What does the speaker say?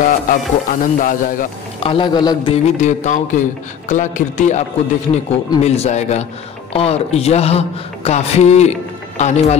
आपको आनंद आ जाएगा। अलग अलग देवी देवताओं के कलाकृति आपको देखने को मिल जाएगा और यह काफ़ी आने वाले।